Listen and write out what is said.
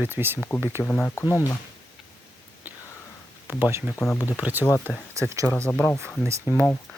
38 кубиків, вона економна. Побачимо, як вона буде працювати. Це вчора забрав, не знімав.